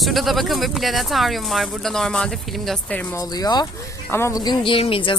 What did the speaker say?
Şurada da bakın bir planetaryum var. Burada normalde film gösterimi oluyor. Ama bugün girmeyeceğiz.